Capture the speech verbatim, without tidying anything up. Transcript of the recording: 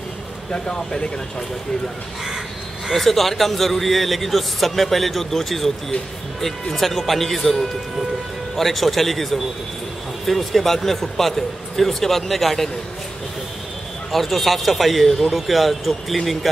क्या काम आप पहले करना चाहोगे आपके एरिया में? वैसे तो हर काम ज़रूरी है, लेकिन जो सब में पहले जो दो चीज़ होती है, एक इंसान को पानी की ज़रूरत होती है और एक शौचालय की ज़रूरत होती है। फिर उसके बाद में फुटपाथ है, फिर उसके बाद में गार्डन है, और जो साफ़ सफाई है, रोडों का जो क्लीनिंग का।